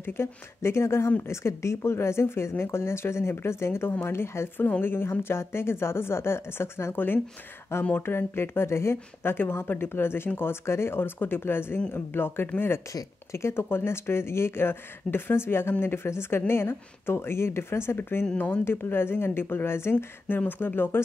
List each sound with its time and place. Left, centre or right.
0.0 s speech: left
12.9 s speech: left